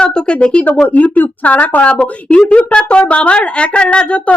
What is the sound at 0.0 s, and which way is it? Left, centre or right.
A woman's voice, left.